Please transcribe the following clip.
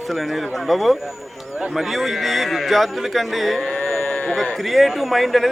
అనేది ఉండవు. మరియు ఇది విద్యార్థులకండి ఒక క్రియేటివ్ మైండ్ అనేది.